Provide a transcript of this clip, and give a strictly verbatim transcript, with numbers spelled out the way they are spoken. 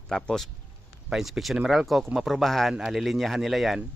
Tapos pa-inspection ng Meralco, kung maprobahan, uh, lilinyahan nila yan.